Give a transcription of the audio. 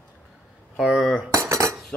헐.